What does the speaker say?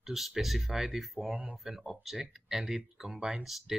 to specify the form of an object, and it combines